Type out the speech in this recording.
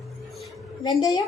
வெந்தயம்.